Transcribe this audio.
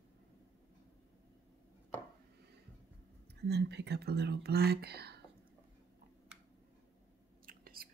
And then pick up a little black. Just